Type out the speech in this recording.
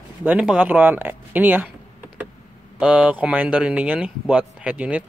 Dan ini pengaturan ini ya, commander ininya nih buat head unit.